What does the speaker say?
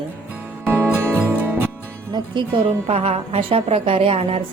नक्की करून पहा अशा प्रकारे अनारसे.